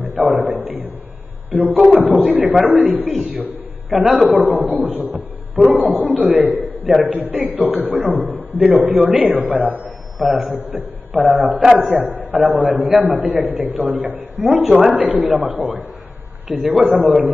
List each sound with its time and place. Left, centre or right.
0.0 s a sound: right
1.5 s a man's voice: right
3.9 s a man's voice: right